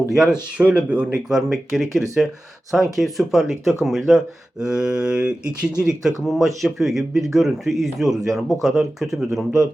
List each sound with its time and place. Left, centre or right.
0.1 s speech: centre
0.5 s speech: centre
1.3 s speech: centre
6.2 s speech: centre